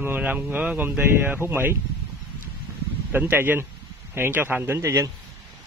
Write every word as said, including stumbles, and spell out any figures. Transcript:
mười lăm của công ty Phúc Mỹ, tỉnh Trà Vinh, huyện Châu Thành, tỉnh Trà Vinh.